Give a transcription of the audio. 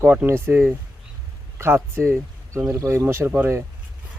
কট নিছি, খাচ্ছি জমির পরে মোষের পরে।